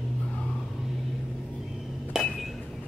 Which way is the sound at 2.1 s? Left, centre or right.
Centre.